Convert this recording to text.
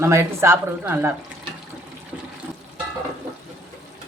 நம்ம எடுத்து சாப்பிட்றதுக்கு நல்லாயிருக்கும்.